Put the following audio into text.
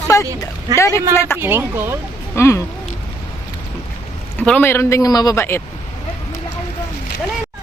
Direct flight ako. Pero mayroon din yung mababait.